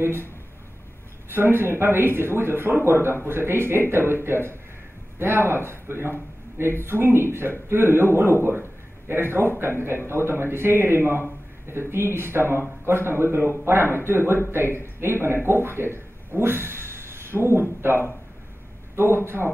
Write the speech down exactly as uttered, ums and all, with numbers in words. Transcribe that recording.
Nüüd see on selline, paneme Eestis huvitavasse olukorda, kus et Eesti ettevõtjad peavad või noh, neid sunnib see tööjõu olukord järjest rohkem tegelikult automatiseerima, efektiivistama, kasutama võib-olla paremaid töövõtteid, leidma neid kohti, et kus suuta toota sama.